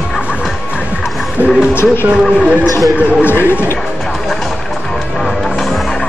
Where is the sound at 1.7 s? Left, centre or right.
Left.